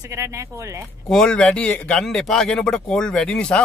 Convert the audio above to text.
කරන්නේ නෑ කෝල් ඈ. කෝල් වැඩි ගන්න එපා කියන ඔබට කෝල් වැඩි නිසා.